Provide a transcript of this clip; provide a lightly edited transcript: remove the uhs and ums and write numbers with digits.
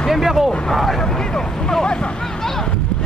Bien, viejo.